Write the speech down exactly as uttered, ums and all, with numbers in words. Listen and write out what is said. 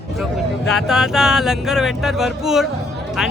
जाता जाता लंगर भेटतात भरपूर. आणि.